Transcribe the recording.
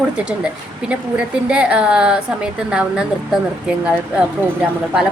കൊടുത്തിട്ടുണ്ട്. പിന്നെ പൂരത്തിന്റെ സമയത്ത് ഉണ്ടാവുന്ന നൃത്യങ്ങൾ, പ്രോഗ്രാമുകൾ, പല.